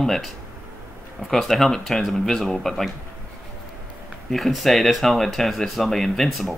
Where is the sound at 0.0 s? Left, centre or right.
Centre.